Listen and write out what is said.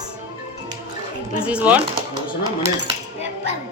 This is what?